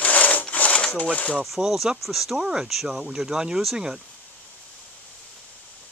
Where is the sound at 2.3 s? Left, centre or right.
Centre.